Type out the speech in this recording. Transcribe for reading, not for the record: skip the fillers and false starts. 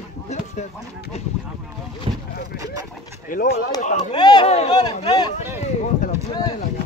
Y luego Layo también.